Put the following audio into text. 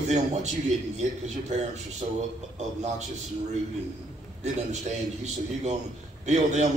Them what you didn't get because your parents were so obnoxious and rude and didn't understand you. So you're going to build them.